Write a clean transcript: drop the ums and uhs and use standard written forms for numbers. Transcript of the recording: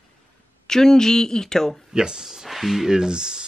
Junji Ito. Yes, he is.